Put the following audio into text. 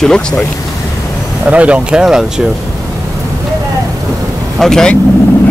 She looks like. And I don't care attitude. Okay.